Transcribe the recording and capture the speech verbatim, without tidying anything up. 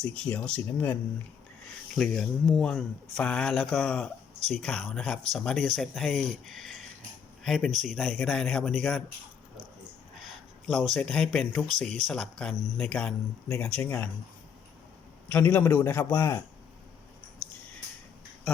สีเขียว สีน้ำเงิน เหลือง ม่วง ฟ้า แล้วก็สีขาวนะครับ สามารถที่จะเซตให้ให้เป็นสีใดก็ได้นะครับ อันนี้ก็เราเซตให้เป็นทุกสีสลับกันในการในการใช้งาน คราวนี้เรามาดูนะครับว่า